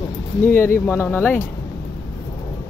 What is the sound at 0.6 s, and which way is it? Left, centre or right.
Speech, centre.